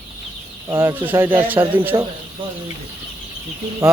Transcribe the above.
160 আর 350।